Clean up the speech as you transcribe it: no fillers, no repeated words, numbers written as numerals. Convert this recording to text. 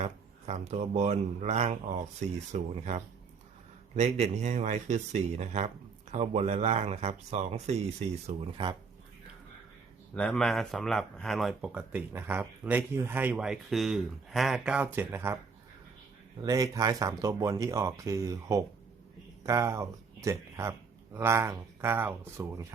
ครับ3ตัวบนล่างออก 40 ครับ เลขเด่นที่ให้ไว้คือ 4 นะครับ เข้าบนและล่างนะครับ 2440 ครับ และมาสำหรับฮานอยปกตินะครับ เลขที่ให้ไว้คือ 597 นะครับ เลขท้าย 3 ตัวบนที่ออกคือ 697 ครับ ล่าง 90